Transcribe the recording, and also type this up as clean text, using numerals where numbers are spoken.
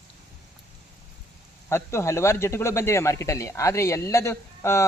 ಹತ್ತು ಹಲವಾರು ಜೆಟ್ಗಳು ಬಂದಿವೆ ಮಾರ್ಕೆಟಲ್ಲಿ. ಆದರೆ ಎಲ್ಲದು.